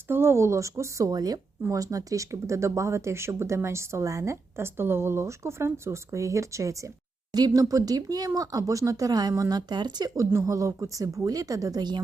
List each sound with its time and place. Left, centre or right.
0.1 s speech: right
7.3 s speech: right
10.2 s speech: right